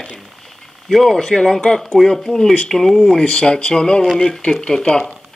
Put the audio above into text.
Joo, siellä on kakku jo pullistunut uunissa, että se on ollut nyt.